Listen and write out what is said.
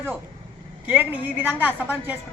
కేక్ని ఈ విధంగా శుభ్రం చేసుకుంటాం.